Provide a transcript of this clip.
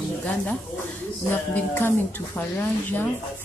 Uganda. We have been coming to Faraja.